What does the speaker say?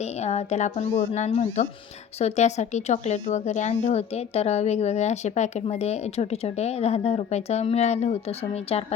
त्याला आपण बोरनान म्हणतो. सो त्यासाठी चॉकलेट वगैरे आणले होते. तर वेगवेगळे असे पॅकेटमध्ये छोटे छोटे 10-10 रुपयाचं मिळालं होतं. सो मी 4-5.